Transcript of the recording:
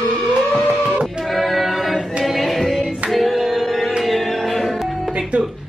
Birthday to you. Take two.